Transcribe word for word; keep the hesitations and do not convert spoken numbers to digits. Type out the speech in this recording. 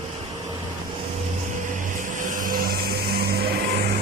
(no speech)